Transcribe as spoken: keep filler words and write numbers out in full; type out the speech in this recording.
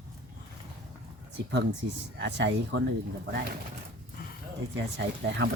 สิเพิ่งสิอาศัยคนอื่นก็บ่ได้ จะอาศัยแต่เฮา